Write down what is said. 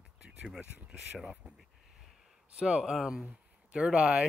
Do too much, it'll just shut off on me. So, third eye.